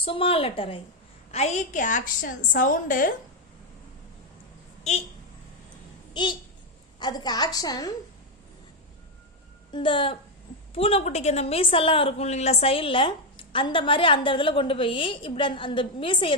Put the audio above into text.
Small letter I. ஐக்கு action sound இ இ. அதுக்கு action இந்த பூனைக்குட்டிக்கு அந்த மீசெல்லாம் இருக்கும் இல்லைங்களா சைடில், அந்த மாதிரி அந்த இடத்துல கொண்டு போய் இப்படி அந்த மீசையை.